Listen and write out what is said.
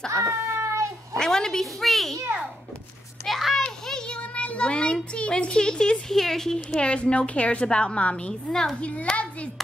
I want to be free. You. I hate you and I love my TT. When TT's here, he cares no cares about mommy. No, he loves his.